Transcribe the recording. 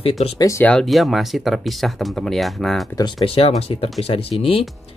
Fitur spesial dia masih terpisah teman-teman ya. Nah, fitur spesial masih terpisah di sini.